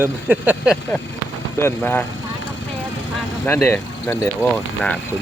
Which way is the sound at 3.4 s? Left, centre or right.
Centre.